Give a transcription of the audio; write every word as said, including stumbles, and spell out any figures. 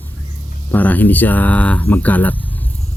Para hindi siya magkalat.